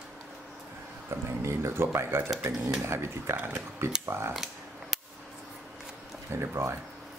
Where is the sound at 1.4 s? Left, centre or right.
Right.